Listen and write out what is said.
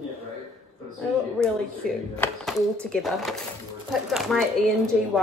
They look really cute all together. Picked up my ENGY.